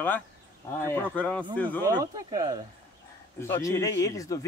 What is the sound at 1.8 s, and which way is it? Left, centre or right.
Speech, centre.